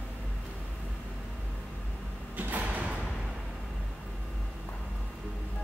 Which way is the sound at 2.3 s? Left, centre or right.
Right.